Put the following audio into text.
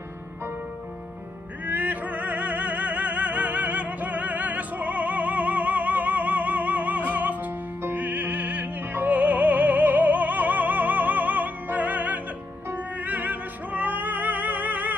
Ich hörte es oft in Jungen, in